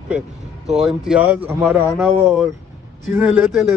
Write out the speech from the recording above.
पे। तो इम्तियाज़ हमारा आना हुआ और चीज़ें लेते लेते।